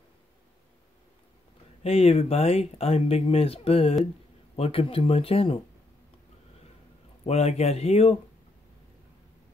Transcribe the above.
Hey everybody, I'm Big Mess Bird. Welcome to my channel. What I got here?